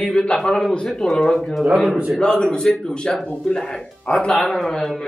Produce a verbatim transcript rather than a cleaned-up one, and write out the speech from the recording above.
بيطلع فيها راجل وست ولا راجل؟ راجل وست. راجل وست وشاب وكل حاجة. هطلع أنا.